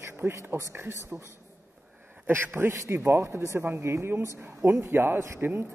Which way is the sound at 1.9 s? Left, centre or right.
Right.